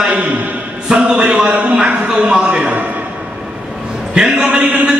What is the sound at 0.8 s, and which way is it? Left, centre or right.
Speech, right.